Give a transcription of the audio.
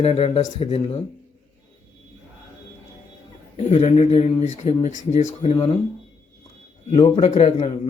రెండు వస్తాయి దీనిలో. ఇవి రెండింటిని మిక్సింగ్ చేసుకొని మనం లోపల క్రాక్లను.